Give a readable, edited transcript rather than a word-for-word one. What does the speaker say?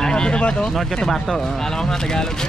Cotabato? North Cotabato. Kala ko mga Tagalog.